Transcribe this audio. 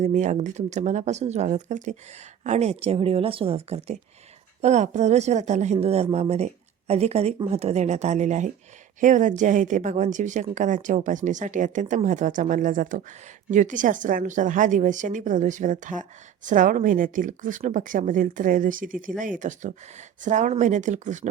मी अगदी तुमचं मनापासून स्वागत करते आणि आजच्या व्हिडिओला सुरुवात करते. बघा, प्रदोष व्रताला हिंदू धर्मामध्ये अधिकाधिक महत्त्व देण्यात आलेले आहे. हे व्रत जे आहे ते भगवान शिवशंकरांच्या उपासनेसाठी अत्यंत महत्त्वाचा मानला जातो. ज्योतिषशास्त्रानुसार हा दिवस शनी प्रदोष व्रत हा श्रावण महिन्यातील कृष्ण पक्षामधील त्रयोदशी तिथीला येत असतो. श्रावण महिन्यातील कृष्ण